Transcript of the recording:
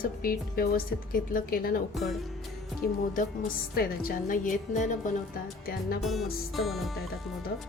पीठ व्यवस्थित घेतलं केलं ना उकड की मोदक मस्त येतात. ज्यांना येत नाही ना बनवता त्यांना पण मस्त बनवता येतात मोदक.